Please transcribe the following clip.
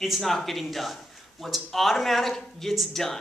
it's not getting done. What's automatic gets done.